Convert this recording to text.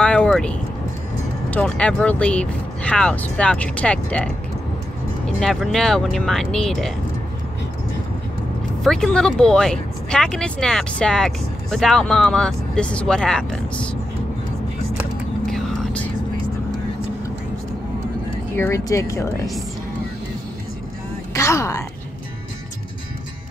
Priority. Don't ever leave the house without your Tech Deck. You never know when you might need it. Freaking little boy packing his knapsack without mama. This is what happens. God. You're ridiculous. God.